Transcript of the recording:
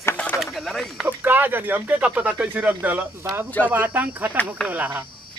अब का जानी, हमके का पता कैसे रख डाला। बाबू का आतंक खत्म होके वाला है।